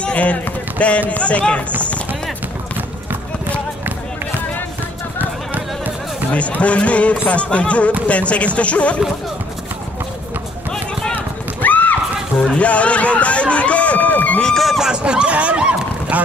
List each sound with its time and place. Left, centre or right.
0.0 s run: left
0.7 s speech: left
5.2 s run: right
6.6 s speech: left
11.6 s horse: left
12.5 s speech: left
14.8 s goose: right